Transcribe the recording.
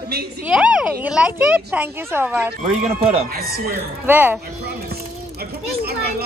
Yeah, you like it? Thank you so much. Where are you gonna put them? I swear. Where? I promise. I put this on my